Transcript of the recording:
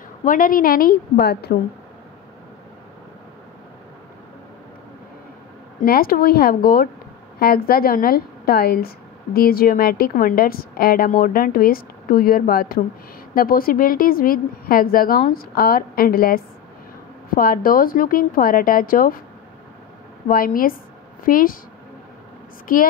Wonder in any bathroom. Next we have got hexagonal tiles. These geometric wonders add a modern twist to your bathroom. The possibilities with hexagons are endless. For those looking for a touch of whimsy, fish square.